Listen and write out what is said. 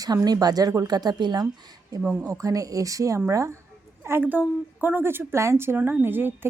সামনে বাজার কলকাতা পেলাম এবং ওখানে এসে আমরা একদম কোনো কিছু প্ল্যান ছিল না, নিজের থেকে।